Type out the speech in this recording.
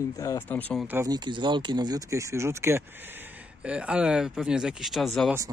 Teraz tam są trawniki z rolki, nowiutkie, świeżutkie, ale pewnie za jakiś czas zarosną.